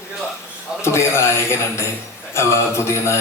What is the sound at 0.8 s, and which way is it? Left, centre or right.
A man's voice, left.